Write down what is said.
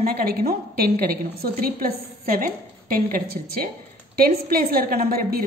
என்ன கிடைக்கணும்? 10 கிடைக்கணும். ஸோ 3 + 7 10 கிடைச்சிருச்சு. டென்ஸ் பிளேஸில் இருக்க நம்பர் எப்படி?